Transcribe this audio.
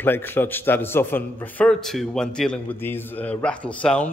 Plate clutch that is often referred to when dealing with these rattle sounds.